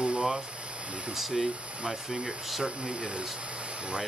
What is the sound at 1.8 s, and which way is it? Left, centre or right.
Speech, centre.